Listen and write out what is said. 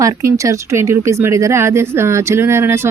Parking charge 20 rupees ಮಾಡಿದ್ದಾರೆ. ಅದೇ ಚೆಲುವನಾರಾಯಣ ಸ್ವಾಮಿ.